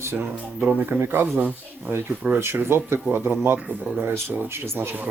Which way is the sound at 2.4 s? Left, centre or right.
Right.